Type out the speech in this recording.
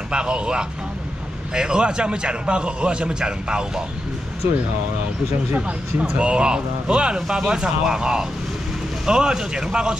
200块蚵仔，欸，蚵仔啥物食200块？蚵仔啥物食200有无？最好啦，我不相信。无吼，蚵仔200无爱插我吼，蚵仔就食200块。